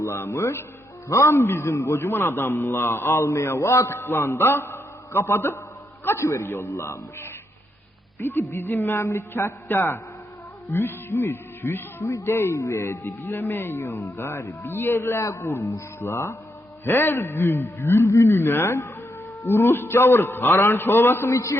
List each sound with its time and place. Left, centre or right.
0.0 s a man's voice: left